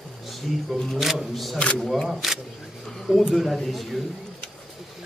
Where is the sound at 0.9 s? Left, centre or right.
Centre.